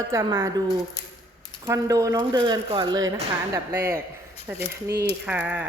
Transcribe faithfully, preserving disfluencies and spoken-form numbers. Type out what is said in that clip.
จะมาดู คอนโดน้องเดือนก่อนเลยนะคะ อันดับแรกสวัสดีนี่ค่ะ